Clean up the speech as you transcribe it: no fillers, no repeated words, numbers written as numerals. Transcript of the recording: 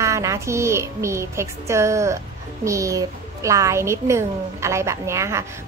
นะที่มี texture มีลายนิดนึงอะไรแบบนี้ค่ะ